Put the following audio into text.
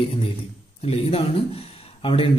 എന്ന് എഴുതി, അല്ലേ? ഇതാണ് അവിടെ.